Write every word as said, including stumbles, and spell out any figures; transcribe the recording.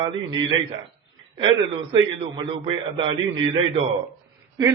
လေးနေလိုက်တာ။အဲ့ဒါလို့စိတ်အလိုမလုပ်ပဲအသာလေးနေလိုက်တော့။